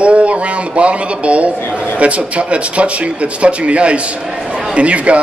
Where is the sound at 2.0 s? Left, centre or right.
Right.